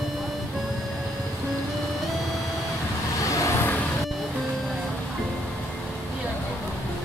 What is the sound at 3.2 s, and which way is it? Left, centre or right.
Vehicle, left.